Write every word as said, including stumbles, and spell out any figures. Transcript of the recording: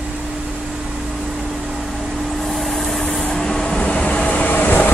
(no speech)